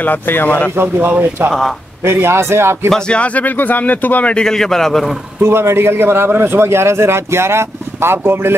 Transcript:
कहलाता है हमारा। शॉप दिखाओ अच्छा। हाँ। फिर यहाँ से आपकी बस यहाँ से बिल्कुल सामने तूबा मेडिकल के बराबर में। तूबा मेडिकल के बराबर में सुबह 11 से रात 11 आपको होम।